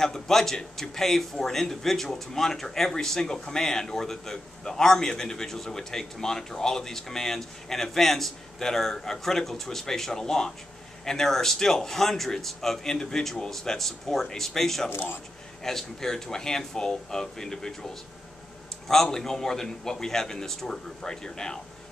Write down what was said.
Have the budget to pay for an individual to monitor every single command, or the army of individuals it would take to monitor all of these commands and events that are critical to a space shuttle launch. And there are still hundreds of individuals that support a space shuttle launch as compared to a handful of individuals, probably no more than what we have in this tour group right here now.